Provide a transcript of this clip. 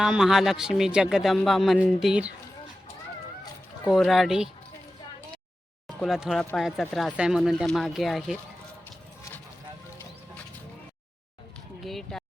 महालक्ष्मी जगदंबा मंदिर, कोराडी. कुला थोडा पायाचा त्रास आहे म्हणून त्या मागे आहेत. गेट.